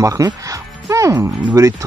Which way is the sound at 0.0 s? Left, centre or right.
Right.